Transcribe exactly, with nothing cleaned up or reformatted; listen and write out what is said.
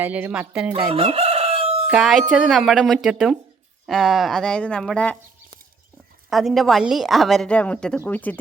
അതിലൊരു മത്തനുണ്ടായിരുന്നു. കായ്ച്ചത് നമ്മുടെ മുറ്റത്തും, ആ, അതായത് നമ്മുടെ അതിന്റെ വള്ളി അവരുടെ മുറ്റത്ത് കുഴിച്ചിട്ട്.